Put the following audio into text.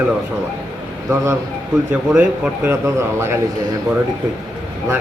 গেল সবাই। দরজা খুলছে পরে ফট করে দরজা লাগাই লিছে, ঘরে ঢুকে।